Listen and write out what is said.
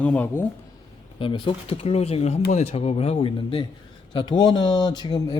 방음하고 그 다음에 soft closing을 한 번에 작업을 하고 있는데, 자, 도어는 지금